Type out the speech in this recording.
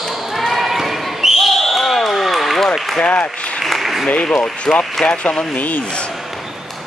Oh, what a catch. Mabel, drop catch on the knees.